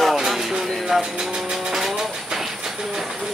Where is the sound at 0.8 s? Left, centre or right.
Centre.